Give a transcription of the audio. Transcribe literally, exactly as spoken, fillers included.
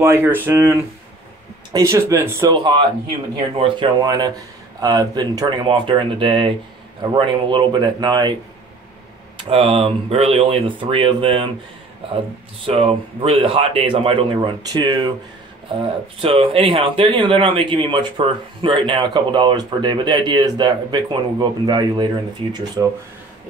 Here soon. It's just been so hot and humid here in North Carolina. I've been turning them off during the day, uh, running them a little bit at night. Um, really only the three of them. Uh, so really the hot days I might only run two. Uh, so anyhow, they're, you know, they're not making me much per right now, a couple dollars per day. But the idea is that Bitcoin will go up in value later in the future. So